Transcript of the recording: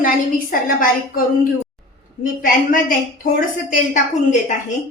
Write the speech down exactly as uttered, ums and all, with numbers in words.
आणि मिक्सरला बारीक करून घेऊ. मी पॅनमध्ये थोडंसं तेल टाकून घेत आहे.